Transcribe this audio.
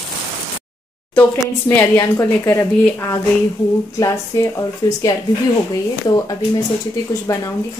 तो फ्रेंड्स, मैं अरियान को लेकर अभी आ गई हूँ क्लास से और फिर उसकी अरबी भी हो गई है। तो अभी मैं सोची थी कुछ बनाऊंगी।